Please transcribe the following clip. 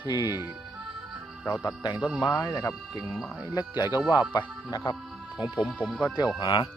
ที่ เราตัดแต่งต้นไม้นะครับ กิ่งไม้เล็กใหญ่ก็ว่าไปนะครับ ของผมก็เที่ยวหา